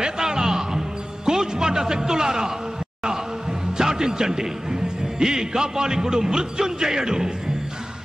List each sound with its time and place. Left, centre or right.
0.0 s music: centre
3.8 s a man's voice: centre